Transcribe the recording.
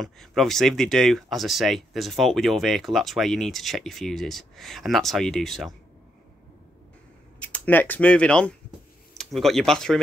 But obviously if they do, as I say, there's a fault with your vehicle, that's where you need to check your fuses, and that's how you do so. Next, moving on, we've got your bathroom.